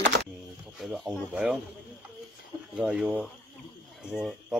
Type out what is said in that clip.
तपाईँहरू आउनुभयो र यो अब।